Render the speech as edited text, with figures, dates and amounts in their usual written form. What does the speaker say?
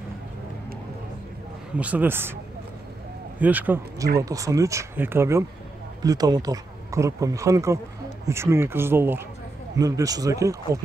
Мерседес Ешка, жылы 93, 2 объем, плита мотор, коробка механика, 3200 доллар, 0502.